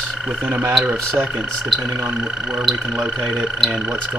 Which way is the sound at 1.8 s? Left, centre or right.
Centre.